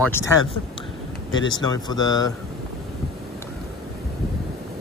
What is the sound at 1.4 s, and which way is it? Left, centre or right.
Speech, centre.